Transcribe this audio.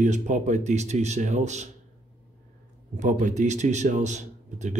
Is pop out these two cells and pop out these two cells, but they're